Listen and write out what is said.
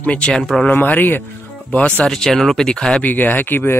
में चैन प्रॉब्लम आ रही है। बहुत सारे चैनलों पे दिखाया भी गया है कि।